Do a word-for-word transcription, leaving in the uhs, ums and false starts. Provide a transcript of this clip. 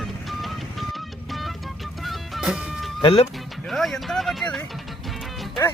എല്ലാം. എടാ, എന്താ പറ്റിയത്?